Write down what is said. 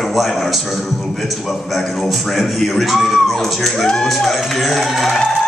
Widen our circle a little bit to welcome back an old friend. He originated the role of Jerry Lee Lewis right here in